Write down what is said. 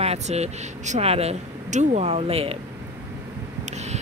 To try to do all that.